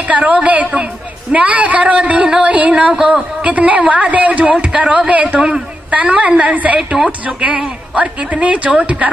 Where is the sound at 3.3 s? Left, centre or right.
Right.